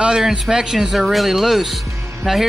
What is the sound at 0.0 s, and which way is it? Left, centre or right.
A man's voice, centre.